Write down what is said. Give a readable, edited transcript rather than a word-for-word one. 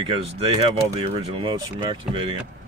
Because they have all the original notes from activating it.